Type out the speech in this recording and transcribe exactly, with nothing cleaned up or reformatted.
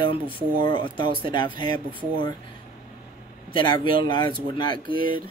Done before or thoughts that I've had before that I realized were not good.